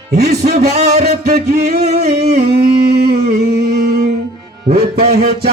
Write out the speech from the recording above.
इस भारत की वो पहचान।